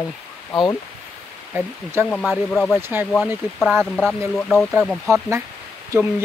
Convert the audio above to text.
អូនហើយអញ្ចឹងមករៀបរាប់វែងឆ្ងាយវ័ននេះគឺប្រើសម្រាប់អ្នកលក់ដូរត្រូវបំផុតណាជុំ។